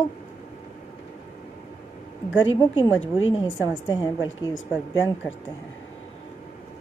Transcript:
गरीबों की मजबूरी नहीं समझते हैं, बल्कि उस पर व्यंग करते हैं।